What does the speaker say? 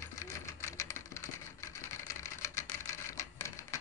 (no speech)